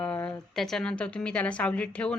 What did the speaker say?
त्याच्यानंतर तुम्ही त्याला सावलीत ठेवून.